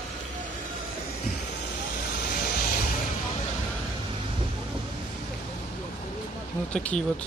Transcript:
Вот такие вот.